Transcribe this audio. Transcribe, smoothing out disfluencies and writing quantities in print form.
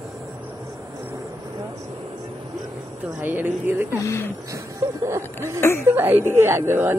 ତୋ ଭାଇ ଆଡ଼କୁ ଟିକେ ଦେଖ, ଭାଇ ଟିକେ ରାଗ।